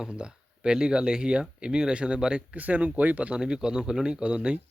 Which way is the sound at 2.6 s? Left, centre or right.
Right.